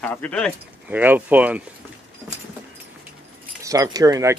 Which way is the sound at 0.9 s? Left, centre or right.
Centre.